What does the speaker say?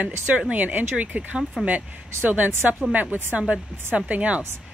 And certainly an injury could come from it, so then supplement with something else.